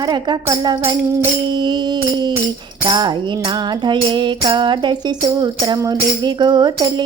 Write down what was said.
కొలవండి. Sainath Ekadashi సూత్రములివిగో.